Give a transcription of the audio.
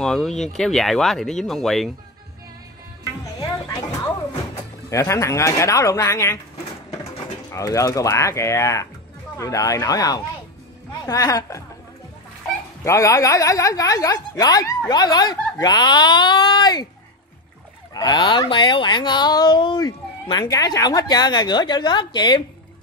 Rồi kéo dài quá thì nó dính bản quyền. Rồi thánh thằng cả đó luôn đó hả nha. Ừ ơi cô bả kìa. Chịu đời nổi không? Rồi rồi rồi rồi rồi rồi rồi rồi rồi rồi rồi. Trời ơi bèo bạn ơi. Mặn cá xong hết trơn rồi, rửa cho rớt chìm.